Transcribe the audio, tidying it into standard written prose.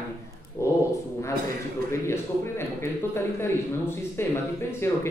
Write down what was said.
o su un'altra enciclopedia, scopriremo che il totalitarismo è un sistema di pensiero che